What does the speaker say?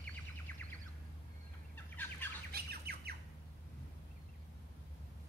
(no speech)